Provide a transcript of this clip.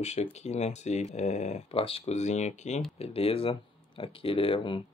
Puxa aqui, né? Esse plásticozinho aqui, beleza. Aqui ele é um